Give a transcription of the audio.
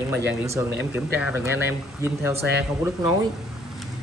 Nhưng mà dàn điện sườn này em kiểm tra rồi nghe anh em, zin theo xe không có đứt nối.